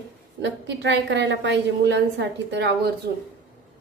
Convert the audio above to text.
नक्की ट्राय करायला पाहिजे मुलांसाठी तर आवर्जून.